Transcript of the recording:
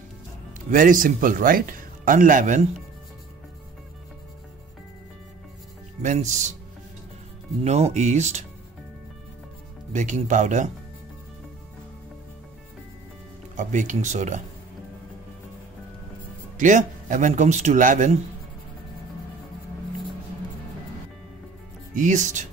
Very simple, right? Unleavened means no yeast, baking powder or baking soda. Clear? And when it comes to leaven, yeast.